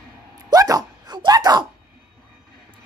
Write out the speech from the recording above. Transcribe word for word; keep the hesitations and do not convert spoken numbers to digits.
What the? What the?